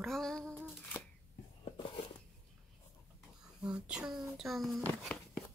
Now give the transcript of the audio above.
랑 충전.